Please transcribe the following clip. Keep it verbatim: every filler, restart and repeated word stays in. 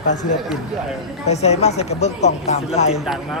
ปศิลปิน ไปใส่มาใส่กระเบื้องกล่องตามไทย ศิลปินดังเนาะ